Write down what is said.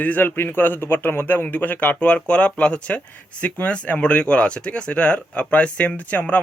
Digital print করা আছে দুপাট্টার মধ্যে এবং দুই পাশে কাটওয়ার্ক করা প্লাস হচ্ছে সিকোয়েন্স এমব্রয়ডারি করা আছে, ঠিক আছে। এটার প্রাইস সেম দিচ্ছি আমরা।